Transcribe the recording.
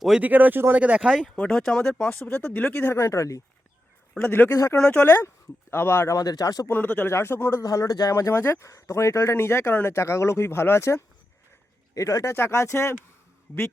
ওইদিকে রয়েছে তোমাদেরকে দেখাই, ওটা হচ্ছে আমাদের 575 দিলকি ঝাড়খণ্ডের ট্রলি। ওটা দিলকি ঝাড়খণ্ডে চলে, আবার আমাদের 415-তে চলে। 415-তে ধান লোডে যায় মাঝে মাঝে, তখন এই ট্রলিটা নিয়ে যায়, কারণ এর চাকাগুলো খুবই ভালো আছে। এই ট্রলিটার চাকা আছে বিগ।